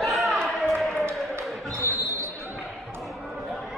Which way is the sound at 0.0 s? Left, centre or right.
Centre.